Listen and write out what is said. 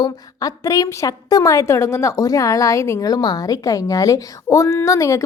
അത്രയും ശക്തമായി തുടങ്ങുന്ന ഒരാളായി നിങ്ങൾ മാറിക്കഴിഞ്ഞാൽ ഒന്നും നിങ്ങൾക്ക്.